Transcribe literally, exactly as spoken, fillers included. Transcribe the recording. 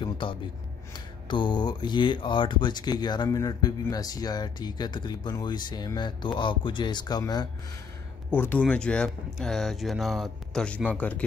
के मुताबिक। तो ये आठ बज के ग्यारह मिनट पे भी मैसेज आया, ठीक है, तकरीबन वही सेम है। तो आपको जो है इसका मैं उर्दू में जो है जो है ना तर्जमा करके।